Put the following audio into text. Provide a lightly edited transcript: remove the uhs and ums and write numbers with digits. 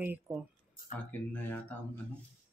Ko. Akin na yata ang ano.